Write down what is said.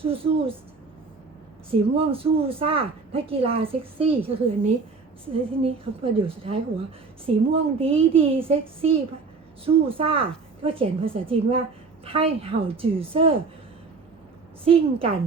สู้สู้ สีม่วงสู้ซ่านักกีฬาเซ็กซี่ก็คืออันนี้แล้วทีนี้เขาประโยคสุดท้ายเขาบอกว่าสีม่วงดีดีเซ็กซี่ สู้ซ่าก็เขียนภาษาจีนว่า太好紫色性感。